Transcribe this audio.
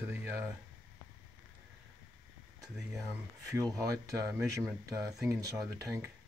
To the fuel height measurement thing inside the tank.